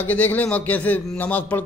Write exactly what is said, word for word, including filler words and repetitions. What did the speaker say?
के देख लें वहाँ कैसे नमाज़ पढ़ते।